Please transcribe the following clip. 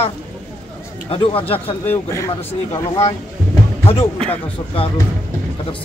Haduh 2016 ka MRSA ka long ai. Haduh mynta ka sorkar ruh ka dang.